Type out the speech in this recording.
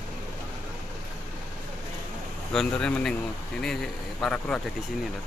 Gontornya mending. Ini para kru ada di sini loh.